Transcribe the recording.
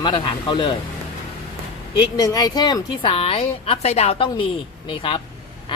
มาตรฐานเขาเลย อีกหนึ่ง item ที่สาย Upside Down ต้องมีนี่ครับ